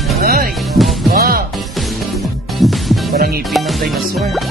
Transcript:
Ay, ginoo ba? Parang ngipin ng dinosaur.